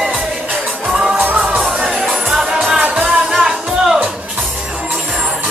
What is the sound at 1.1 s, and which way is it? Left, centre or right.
Music, right.